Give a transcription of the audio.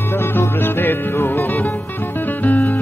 Tantu rispettu.